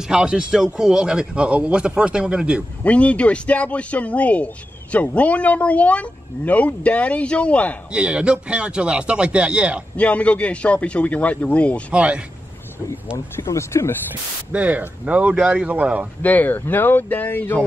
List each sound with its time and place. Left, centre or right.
0.1 s a man's voice: centre
2.8 s speech: centre
7.9 s a man's voice: centre
9.9 s speech: centre
11.9 s a man's voice: centre
13.4 s speech: left
14.5 s a man's voice: centre
16.2 s speech: left